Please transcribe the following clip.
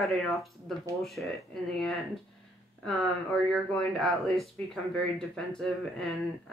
Cutting off the bullshit in the end. Or you're going to at least become very defensive and